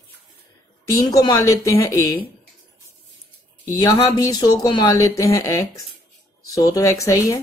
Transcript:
3 को मान लेते हैं a, यहां भी 100 को मान लेते हैं x, 100 तो x है ही है।